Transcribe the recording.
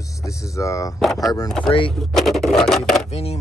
This is Harbor and Freight, brought to you by Vinny.